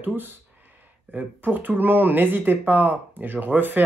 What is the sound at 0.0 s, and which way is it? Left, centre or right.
Speech, right.